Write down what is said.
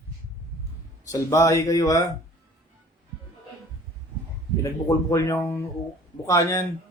Salbahe kayo ha. Pinagbukol-bukol niyo ang mukha niyan.